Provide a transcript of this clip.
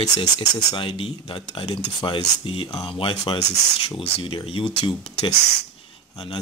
It says SSID, that identifies the Wi-Fi. It shows you their YouTube test, and as